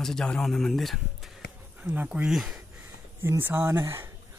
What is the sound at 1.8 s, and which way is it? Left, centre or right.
Speech, right.